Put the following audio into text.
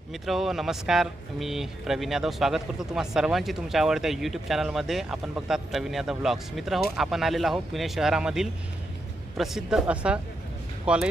मित्र हो नमस्कार, मी प्रवीण यादव स्वागत करतो तुम्हा सर्वांची तुमच्या आवडत्या यूट्यूब चॅनलमध्ये. आपण बघतात प्रवीण यादव व्लॉग्स. मित्र हो, आपण आलेलो आहोत पुणे शहरामधील प्रसिद्ध असा कॉलेज.